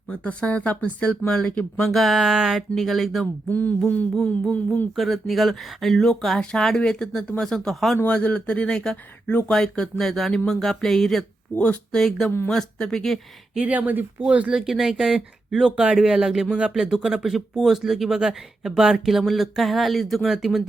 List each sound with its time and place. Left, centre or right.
0.1 s speech: left
1.3 s speech: centre
1.9 s speech: centre
3.5 s a sound: left
4.4 s speech: left
4.9 s speech: centre
6.4 s speech: centre
8.0 s speech: left; by 11.3 s centre
11.5 s speech: left
12.5 s speech: centre
13.6 s speech: right
14.2 s speech: right
14.5 s speech: centre